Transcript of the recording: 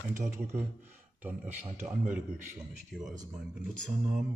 Enter drücke, dann erscheint der Anmeldebildschirm. Ich gebe also meinen Benutzernamen.